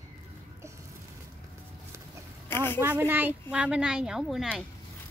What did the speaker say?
Rồi qua bên này nhổ bụi này.